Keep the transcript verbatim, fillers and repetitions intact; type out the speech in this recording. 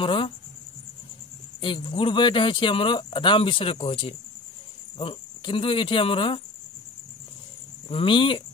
ଆମର ଏଇ ଗୁଡ୍ ବୟଟା ହେଉଛି ଆମର ରାମ ବିଷୟରେ କହୁଛି ଏବଂ କିନ୍ତୁ ଏଠି ଆମର ମି।